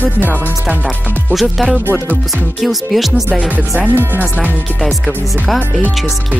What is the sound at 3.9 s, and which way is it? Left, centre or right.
Speech, right.